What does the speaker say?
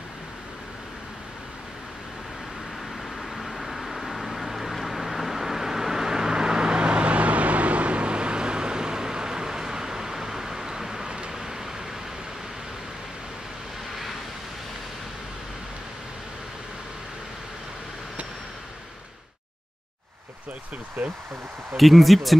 Gegen 17